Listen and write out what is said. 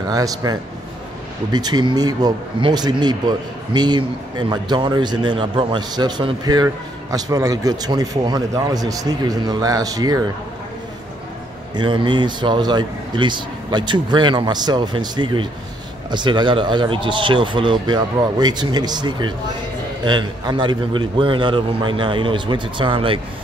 I spent, well, between me, well, mostly me, but me and my daughters, and then I brought my stepson up here. I spent like a good $2,400 in sneakers in the last year. You know what I mean? So I was like, at least like 2 grand on myself in sneakers. I said, I gotta just chill for a little bit. I brought way too many sneakers, and I'm not even really wearing none of them right now. You know, it's winter time. Like,